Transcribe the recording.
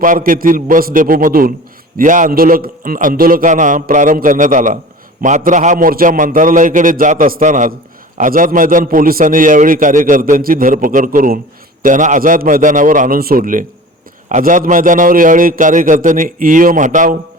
Park येथील बस डेपोमधून या आंदोलकांना प्रारंभ करण्यात आला. मात्र हा मोर्चा मंत्रालयाकडे जात असतानाच आझाद मैदान पोलिसांनी यावेळी कार्यकर्त्यांची धरपकड करून त्यांना आझाद मैदानावर आणून सोडले. आझाद मैदानावर यावेळी कार्यकर्त्यांनी EVM हटाव.